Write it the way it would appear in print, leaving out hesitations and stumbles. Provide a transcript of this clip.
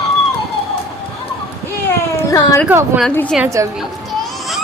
না, আর খাবো না, তুই চেঁচাবি।